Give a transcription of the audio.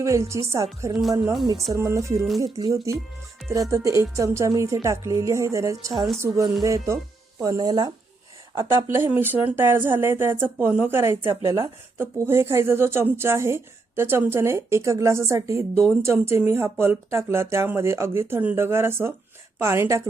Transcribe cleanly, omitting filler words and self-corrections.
वेलची साखरमधनं मिक्सरमधनं फिरून घेतली होती. तर आता ते एक चमचा मी इथे टाकलेली आहे, त्याने छान सुगंध येतो पन्ह्याला. आता आपलं हे मिश्रण तयार झालं आहे, तर याचं पन्हं करायचं आपल्याला. तर पोहे खायचा जो चमचा आहे त्या चमच्याने एका ग्लासासाठी 2 चमचे मी हा पल्प टाकला. त्यामध्ये अगदी थंडगार असं पाणी टाकलं.